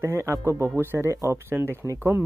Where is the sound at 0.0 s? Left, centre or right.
Right.